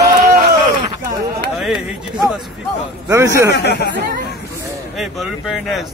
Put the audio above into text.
Aê, rei de desclassificado. Não, mentira. Ei, barulho pra Ernesto.